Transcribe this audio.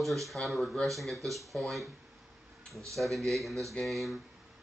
Kind of regressing at this point, with 78 in this game.